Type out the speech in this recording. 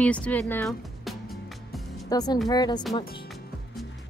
Used to it now. Doesn't hurt as much.